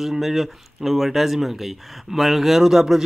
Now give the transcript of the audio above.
میډیا ایډورټایزمنټ کوي. ملګرو، دا.